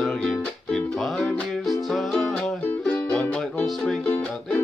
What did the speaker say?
Are you in 5 years' time? I might not speak.